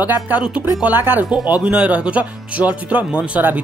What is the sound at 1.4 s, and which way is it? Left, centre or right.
A woman's voice, centre.